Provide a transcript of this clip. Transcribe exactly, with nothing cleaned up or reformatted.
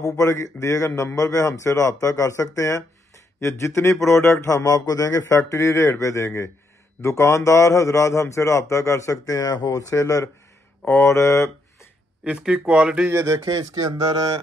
ऊपर दिए गए नंबर पे हमसे राब्ता कर सकते हैं। ये जितनी प्रोडक्ट हम आपको देंगे, फैक्ट्री रेट पे देंगे। दुकानदार हजरात हमसे राब्ता कर सकते हैं, होलसेलर। और इसकी क्वालिटी ये देखें, इसके अंदर।